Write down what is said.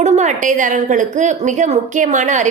குடும்ப அட்டைதாரர்களுக்கு மிக முக்கியமான.